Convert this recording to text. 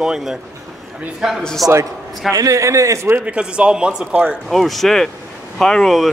Going there. I mean, it's kind of it's just like, and it's weird because it's all months apart. Oh shit, High Roller.